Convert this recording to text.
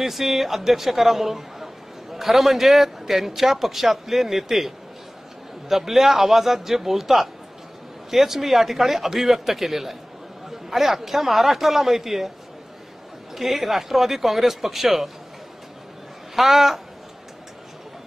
OBC अध्यक्ष करा म्हणून. खरं म्हणजे त्यांच्या पक्षातले नेते दबल्या आवाजात जे बोलतात तेच मी या ठिकाणी अभिव्यक्त केलेलं आहे. आणि अख्ख्या महाराष्ट्राला माहिती आहे की राष्ट्रवादी काँग्रेस पक्ष हा.